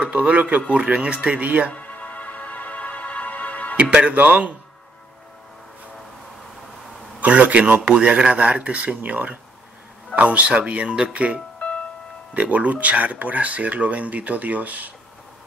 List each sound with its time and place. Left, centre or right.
0.1 s speech: right
1.7 s music: left
3.7 s speech: right
7.2 s speech: right